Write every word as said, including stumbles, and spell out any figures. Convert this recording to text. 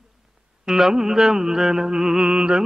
நம் தம் தனம் தம்.